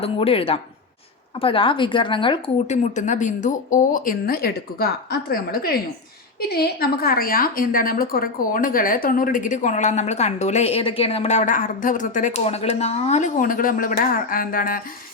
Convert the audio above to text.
അതും കൂടി എഴുതാം. അപ്പോൾ അതാ വികർണങ്ങൾ കൂട്ടിമുട്ടുന്ന ബിന്ദു O എന്ന് എടുക്കുക. അത്ര നമ്മൾ കഴിഞ്ഞു. ഇനി നമുക്കറിയാം എന്താണ്, നമ്മൾ കുറേ കോണുകൾ 90 ഡിഗ്രി കോണുകളാണ് നമ്മൾ കണ്ടു അല്ലേ. ഏതൊക്കെയാണ് നമ്മുടെ അവിടെ അർദ്ധവൃത്തത്തിലെ കോണുകൾ? 4 കോണുകൾ നമ്മളിവിടെ എന്താണ്